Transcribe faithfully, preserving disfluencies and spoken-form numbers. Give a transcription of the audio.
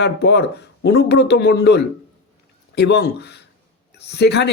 পর অনুব্রত মণ্ডল এবং সেখানে।